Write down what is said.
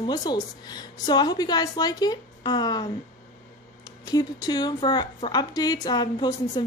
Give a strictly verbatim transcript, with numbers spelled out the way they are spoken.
Whistles. So I hope you guys like it. Um, keep tuned for, for updates. I've been posting some